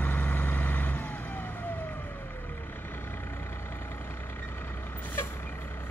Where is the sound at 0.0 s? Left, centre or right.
Left.